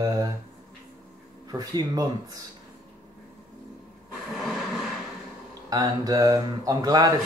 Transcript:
for a few months, and I'm glad